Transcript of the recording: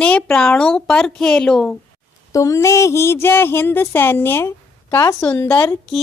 प्राणों पर खेलो। तुमने ही जय हिंद सैन्य का सुंदर।